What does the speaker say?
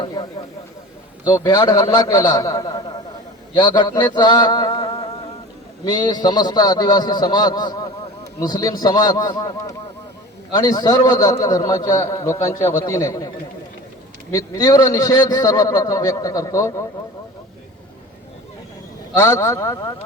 जो भ्याड हल्ला केला, या घटनेचा मी समस्त आदिवासी समाज, मुस्लिम समाज आणि सर्व जाती धर्माच्या लोकांच्या वतीने मी तीव्र निषेध सर्वप्रथम व्यक्त करतो. आज.